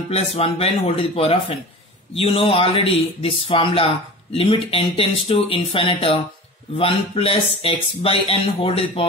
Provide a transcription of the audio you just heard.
Plus 1 by n whole to the power of n. You know already this formula, limit n tends to infinite 1 plus x by n whole to the power.